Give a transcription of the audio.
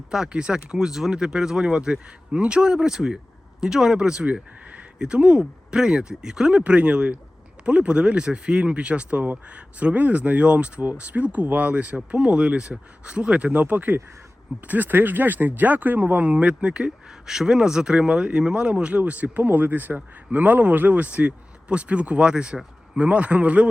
Так і сяк, і комусь дзвонити, передзвонювати. Нічого не працює. Нічого не працює. І тому прийняти. І коли ми прийняли, коли подивилися фільм під час того, зробили знайомство, спілкувалися, помолилися. Слухайте, навпаки, ти стаєш вдячний. Дякуємо вам, митники, що ви нас затримали, і ми мали можливості помолитися, ми мали можливості поспілкуватися, ми мали можливості.